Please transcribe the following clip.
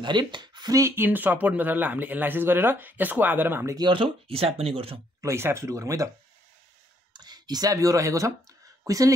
भन्दाखेरि free end support मेथडलाई हामीले analysis गरेर यसको आधारमा हामीले के गर्छौँ, हिसाब पनि गर्छौँ। ल हिसाब सुरु गरौँ है त। हिसाब यो रहेको छ। क्वेसनले।